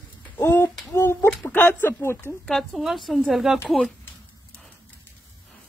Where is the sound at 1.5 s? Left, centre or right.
Left.